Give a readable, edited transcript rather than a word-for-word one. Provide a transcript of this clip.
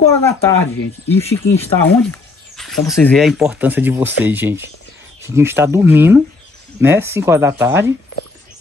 Horas da tarde, gente. E o Chiquinho está onde? Só vocês verem a importância de vocês, gente. O Chiquinho está dormindo, né? 5 horas da tarde.